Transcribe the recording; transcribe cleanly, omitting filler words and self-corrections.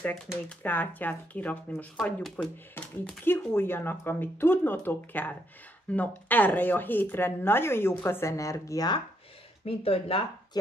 Még kártyát kirakni, most hagyjuk, hogy így kihújjanak, amit tudnotok kell. No, erre a hétre nagyon jók az energiák, mint ahogy látjátok.